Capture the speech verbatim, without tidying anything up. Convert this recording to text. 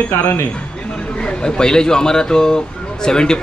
कारण है? भाई, पहले जो हमारा तो सेवेंटी।